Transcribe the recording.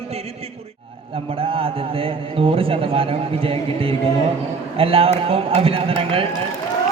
നമ്മുടെ ആദ്യത്തെ 100% വിജയം കിട്ടിയിരിക്കുന്നു. എല്ലാവർക്കും അഭിനന്ദനങ്ങൾ.